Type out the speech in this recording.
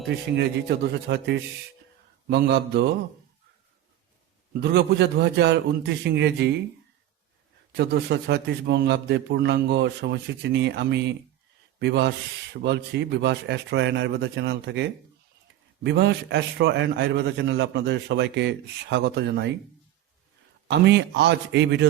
29 ইংরেজি 1436 বঙ্গাব্দ, দুর্গাপূজা 2029 ইংরেজি 1436 বঙ্গাব্দে পূর্ণাঙ্গ সময়সূচি নিয়ে আমি বিভাস বলছি, Bibhas astro and Ayurveda channel থেকে। বিভাস অ্যাস্ট্রো অ্যান্ড আয়ুর্বেদা চ্যানেলে আপনাদের সবাইকে স্বাগত জানাই। আমি আজ এই ভিডিও।